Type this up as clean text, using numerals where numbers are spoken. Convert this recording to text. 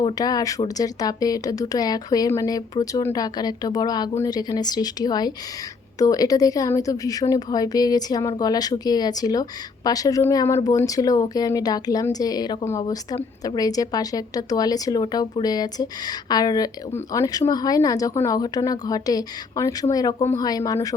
ওটা আর সূর্যের তাপে এটা দুটো এক হয়ে মানে প্রচণ্ড আকার একটা বড় আগুনের এখানে সৃষ্টি হয়। তো এটা দেখে আমি তো ভীষণই ভয় পেয়ে গেছি, আমার গলা শুকিয়ে গেছিলো। পাশের রুমে আমার বোন ছিল, ওকে আমি ডাকলাম যে এরকম অবস্থা। তারপরে এই যে পাশে একটা তোয়ালে ছিল, ওটাও পুড়ে গেছে। আর অনেক সময় হয় না, যখন অঘটনা ঘটে, অনেক সময় এরকম হয় মানুষ।